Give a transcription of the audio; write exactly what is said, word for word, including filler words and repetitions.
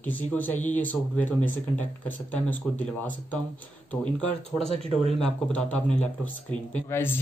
किसी को चाहिए ये सॉफ्टवेयर तो मेरे से कंटेक्ट कर सकता है, मैं उसको दिलवा सकता हूँ। तो इनका थोड़ा सा ट्यूटोरियल मैं आपको बताता हूँ अपने लैपटॉप स्क्रीन पे। गाइस।